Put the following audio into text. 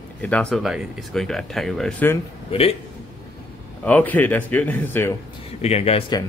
It does look like it's going to attack you very soon. Will it? Okay, that's good. So you guys can